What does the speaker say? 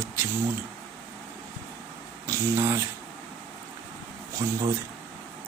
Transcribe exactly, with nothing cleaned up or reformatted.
மூணு நாலு ஒன்பது.